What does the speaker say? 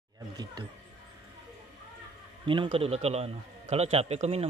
Ya, begitu. Minum ko dulu kalau anu. Kalau capek ko minum.